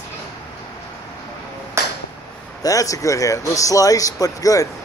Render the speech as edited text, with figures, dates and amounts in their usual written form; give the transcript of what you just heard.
That's a good hit. A little slice, but good.